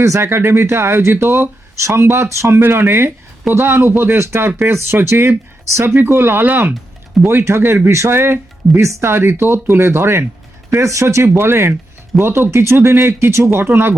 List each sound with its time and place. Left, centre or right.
0.0 s speech: right
7.3 s speech: right
10.7 s speech: right